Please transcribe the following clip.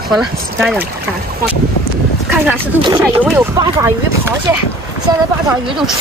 好了，洗干净了，看看石头底下有没有八爪鱼、螃蟹。现在八爪鱼都出。